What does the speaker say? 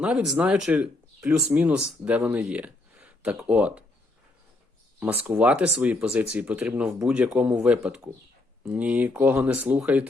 Навіть знаючи плюс-мінус, де вони є. Так от, маскувати свої позиції потрібно в будь-якому випадку. Нікого не слухайте.